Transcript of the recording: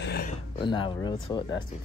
But nah, real talk, that's the